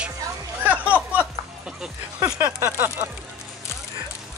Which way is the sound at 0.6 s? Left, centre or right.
Centre.